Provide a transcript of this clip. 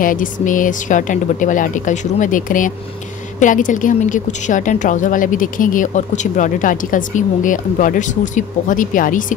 है, जिसमें shirt and दुपट्टे वाले आर्टिकल शुरू में देख रहे हैं। फिर आगे चल के हम इनके कुछ shirt and trouser वाले भी देखेंगे और कुछ एम्ब्रॉयडर्ड आर्टिकल्स भी होंगे। एम्ब्रॉयडर्ड सूट्स भी बहुत ही प्यारी सी।